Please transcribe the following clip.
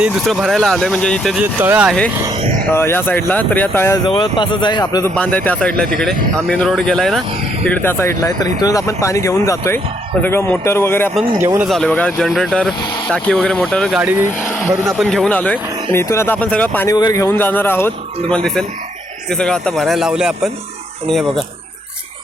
दुसरं भरायला आलोय, म्हणजे इथे जे तळं आहे या साईडला, तर या तळ्या जवळपासच आहे. आपला जो बांध आहे त्या साईडला आहे, तिकडे हा मेन रोड गेला आहे ना तिकडे त्या साईडला आहे. तर इथूनच आपण पाणी घेऊन जातोय. तर सगळं मोटर वगैरे आपण घेऊनच आलोय. बघा, जनरेटर, टाकी वगैरे, मोटर, गाडी भरून आपण घेऊन आलोय. आणि इथून आता आपण सगळं पाणी वगैरे घेऊन जाणार आहोत. तुम्हाला दिसेल ते सगळं आता भरायला लावलंय आपण. आणि हे बघा.